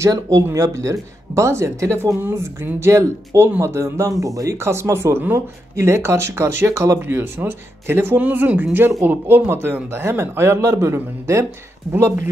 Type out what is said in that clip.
Olmayabilir. Bazen telefonunuz güncel olmadığından dolayı kasma sorunu ile karşı karşıya kalabiliyorsunuz. Telefonunuzun güncel olup olmadığında hemen ayarlar bölümünde bulabiliyorsunuz.